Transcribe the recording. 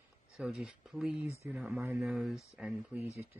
So just please do not mind those, and please just